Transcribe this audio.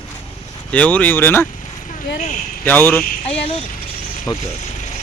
ఏ ఊరు? ఈ ఊరేనా? యా ఊరు? అయ్యలూరు. Okay okay.